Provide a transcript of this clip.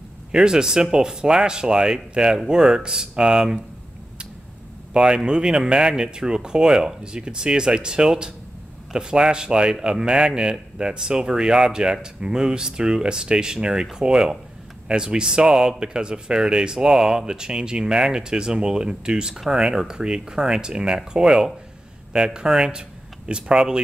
Here's a simple flashlight that works by moving a magnet through a coil. As you can see, as I tilt the flashlight, a magnet, that silvery object, moves through a stationary coil. As we saw, because of Faraday's law, the changing magnetism will induce current or create current in that coil. That current is probably